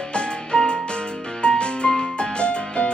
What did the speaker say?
(no speech)